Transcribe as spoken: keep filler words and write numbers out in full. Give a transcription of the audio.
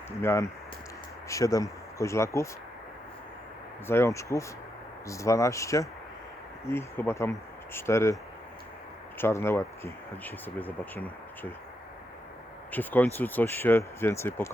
I miałem siedem koźlaków, zajączków z dwanaście i chyba tam cztery czarne łebki. A dzisiaj sobie zobaczymy, czy, czy w końcu coś się więcej pokaże.